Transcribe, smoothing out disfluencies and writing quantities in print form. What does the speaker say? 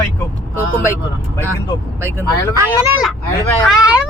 ബൈക്കും. തോക്കും ബൈക്കും. ബൈക്കും തോക്കും. ബൈക്കും. അങ്ങനെയല്ല, അയാൾ.